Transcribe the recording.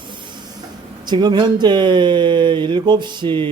지금 현재 7시